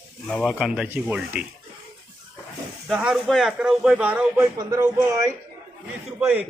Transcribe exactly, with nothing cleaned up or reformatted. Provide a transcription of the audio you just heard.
नवा कांद्याची गोल्टी. दहा रुपये, अकरा रुपये, बारा रुपये, पंधरा रुपये, वीस रुपये.